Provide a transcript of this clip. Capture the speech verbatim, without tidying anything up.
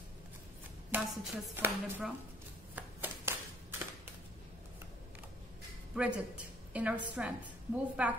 Messages for Libra. Bridget, inner strength. Move back.